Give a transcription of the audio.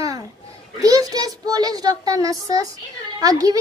These days, police, doctor, nurses are giving.